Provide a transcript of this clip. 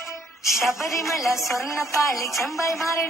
ശബരിമല സ്വർണ്ണപ്പാളി ചെമ്പായി മാറി.